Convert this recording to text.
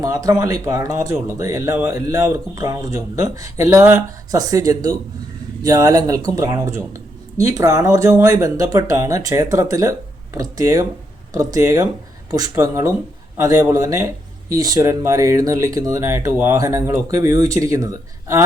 മാത്രമല്ല ഈ പ്രാണോർജ്ജം ഉള്ളത്. എല്ലാവർക്കും പ്രാണോർജ്ജമുണ്ട്. എല്ലാ സസ്യജന്തു ജാലങ്ങൾക്കും പ്രാണോർജ്ജമുണ്ട്. ഈ പ്രാണോർജ്ജവുമായി ബന്ധപ്പെട്ടാണ് ക്ഷേത്രത്തിൽ പ്രത്യേകം പ്രത്യേകം പുഷ്പങ്ങളും അതേപോലെ തന്നെ ഈശ്വരന്മാരെ എഴുന്നള്ളിക്കുന്നതിനായിട്ട് വാഹനങ്ങളൊക്കെ ഉപയോഗിച്ചിരിക്കുന്നത്. ആ.